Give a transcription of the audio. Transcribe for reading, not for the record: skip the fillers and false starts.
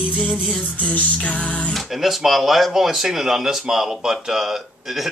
In this model, I have only seen it on this model, but it